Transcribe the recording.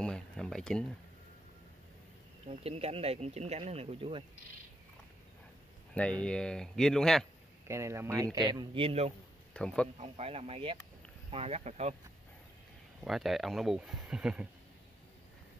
Đúng rồi, 579. Chín cánh đây cũng chín cánh này cô chú ơi. Này ghin luôn ha. Cây này là mai kem ghin luôn. Thơm phức. Không phải là mai ghép. Hoa rất là thơm. Quá trời ông nó bu.